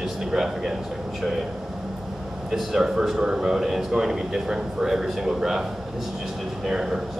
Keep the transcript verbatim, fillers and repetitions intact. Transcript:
Just the graph again so I can show you. This is our first order mode, and it's going to be different for every single graph. This is just a generic representation.